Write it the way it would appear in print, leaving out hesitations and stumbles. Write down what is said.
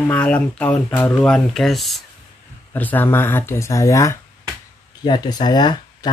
Malam tahun baruan guys, bersama adik saya. Ki adik saya.